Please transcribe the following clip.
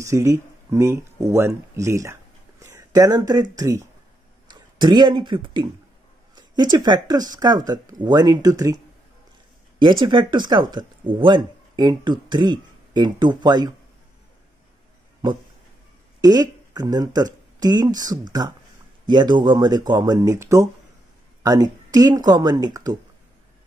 CD मी 1 लिहिला. त्यानंतर 3, 3 आणि 15 याचे फॅक्टर्स काय होतात? 1 इंटू 3. याचे फॅक्टर्स काय होतात? 1 into 3 into 5. मग एक नंतर तीन सुद्धा या दोघांमध्ये कॉमन निघतो आणि तीन कॉमन निघतो.